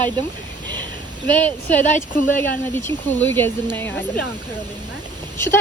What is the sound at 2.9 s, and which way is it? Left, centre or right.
Speech, centre.